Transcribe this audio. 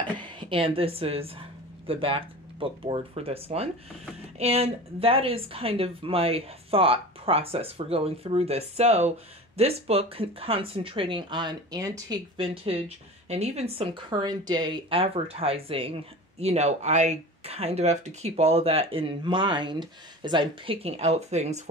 And this is the back bookboard for this one. And that is kind of my thought process for going through this. So this book concentrating on antique, vintage, and even some current day advertising, you know, I kind of have to keep all of that in mind as I'm picking out things.